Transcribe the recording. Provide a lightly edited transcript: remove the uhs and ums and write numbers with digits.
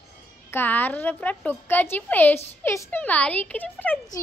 କାରରେ ପୁରା ଟୋକା ଯିବ, ଏସି ଫେସି ମାରିକିରି ପୁରା।